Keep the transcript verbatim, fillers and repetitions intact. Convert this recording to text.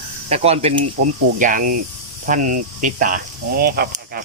แต่ก่อนเป็นผมปลูกยางพันธุ์ติดตา โอ้ครับครับครับ